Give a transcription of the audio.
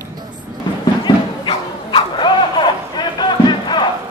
Разом і до кінця!